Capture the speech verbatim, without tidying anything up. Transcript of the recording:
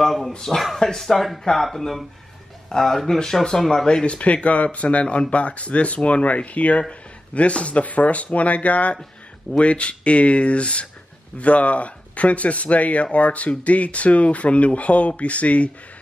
Love them, so I started copping them. Uh, I'm gonna show some of my latest pickups and then unbox this one right here. This is the first one I got, which is the Princess Leia R two D two from New Hope. You see